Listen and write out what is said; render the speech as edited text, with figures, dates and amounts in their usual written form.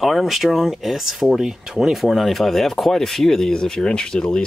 Armstrong S40, $24.95. They have quite a few of these if you're interested, at least.